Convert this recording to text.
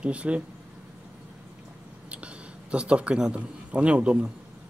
Принесли доставкой на дом. Вполне удобно.